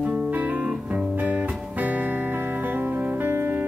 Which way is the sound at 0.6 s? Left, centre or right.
Centre.